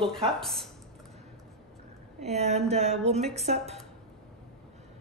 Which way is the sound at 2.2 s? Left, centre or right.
Right.